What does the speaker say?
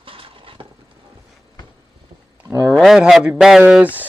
All right, Javy Baez.